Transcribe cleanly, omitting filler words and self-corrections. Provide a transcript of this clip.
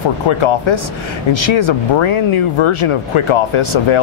For QuickOffice, and she has a brand new version of QuickOffice available.